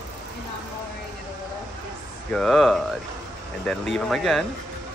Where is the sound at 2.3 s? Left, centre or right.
Centre.